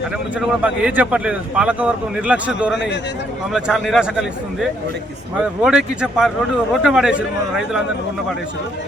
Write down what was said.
అనే ముచ్చట కూడా మాకు ఏం చెప్పట్లేదు. పాలకవర్గం నిర్లక్ష్య ధోరణి మమ్మల్ని చాలా నిరాశ కలిగిస్తుంది. మరి రోడ్డు ఎక్కించే రోడ్డున పడేసారు, మన రైతులందరినీ రోడ్డున పడేసారు.